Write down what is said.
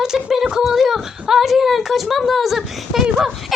Artık beni kovalıyor. Acilen kaçmam lazım. Eyvah.